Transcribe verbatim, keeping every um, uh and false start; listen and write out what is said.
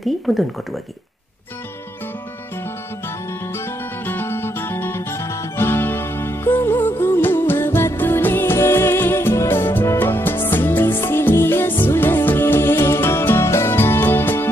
මුදුන්කොටුවගේ.